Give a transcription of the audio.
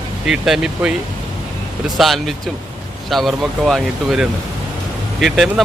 Tea ടൈമിൽ പോയി ഒരു സാൻഡ്വിച്ചും ഷവർമൊക്കെ വാങ്ങിയിട്ട് വരികയാണ്. Tea time.